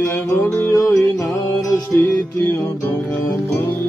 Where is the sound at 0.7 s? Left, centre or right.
Left.